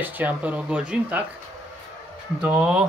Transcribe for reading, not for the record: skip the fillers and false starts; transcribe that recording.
200 amperogodzin, tak? Do